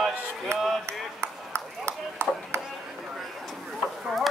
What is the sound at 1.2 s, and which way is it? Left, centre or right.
Ping, right.